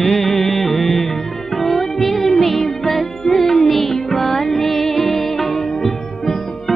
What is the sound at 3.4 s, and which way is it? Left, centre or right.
Music, left.